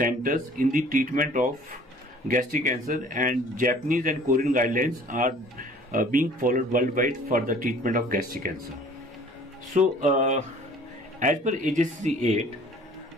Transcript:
Centers in the treatment of gastric cancer, and Japanese and Korean guidelines are being followed worldwide for the treatment of gastric cancer. So as per AJCC 8,